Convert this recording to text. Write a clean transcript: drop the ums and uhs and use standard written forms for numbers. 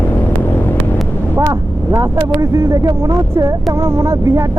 বাহ, রাস্তার পরিস্থিতি দেখে মনে হচ্ছে আমরা মনে হয় বিহারটা।